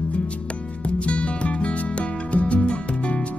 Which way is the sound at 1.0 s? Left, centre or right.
Left.